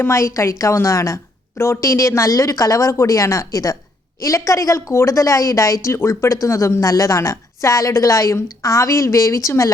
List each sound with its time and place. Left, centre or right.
0.0 s a woman's voice: left